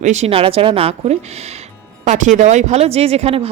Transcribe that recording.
বেশি নাড়াচাড়া না করে পাঠিয়ে দেওয়াই ভালো। যে যেখানে।